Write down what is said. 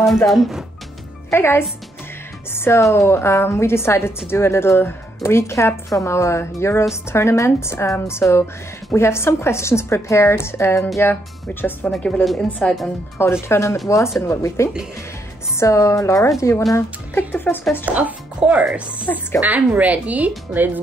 I'm done. Hey guys! So we decided to do a little recap from our Euros tournament. So we have some questions prepared, and yeah, we just want to give a little insight on how the tournament was and what we think. So Laura, do you want to pick the first question? Of course. Let's go. I'm ready. Let's